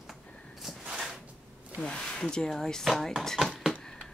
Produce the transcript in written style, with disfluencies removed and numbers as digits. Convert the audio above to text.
Yeah, DJI site.